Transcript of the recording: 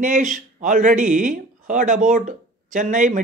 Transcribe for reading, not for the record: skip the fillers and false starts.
Vignesh already heard about Chennai.